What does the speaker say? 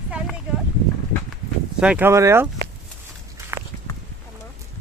Sen de gör. Sen kamerayı al. Tamam.